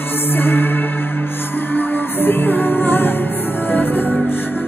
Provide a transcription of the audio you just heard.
So I feel alive forever.